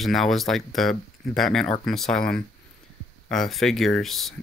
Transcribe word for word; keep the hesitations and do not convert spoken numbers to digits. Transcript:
And that was like the Batman Arkham Asylum uh, figures.